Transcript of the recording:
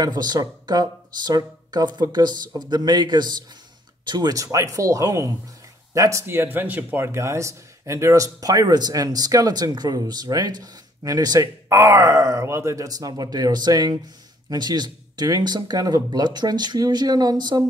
Kind of a sarcophagus of the Magus to its rightful home. That's the adventure part, guys. And there's pirates and skeleton crews, right? And they say, "Arr!" Well, that's not what they are saying. And she's doing some kind of a blood transfusion on some.